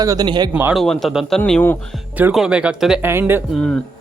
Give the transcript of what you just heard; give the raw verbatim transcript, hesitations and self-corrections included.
ಅದನ್ನು ಹೇಗೆ ಮಾಡುವಂಥದ್ದಂತ ನೀವು ತಿಳ್ಕೊಳ್ಬೇಕಾಗ್ತದೆ. ಆ್ಯಂಡ್.